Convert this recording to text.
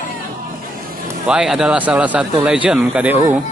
Pai adalah salah satu legend KDU.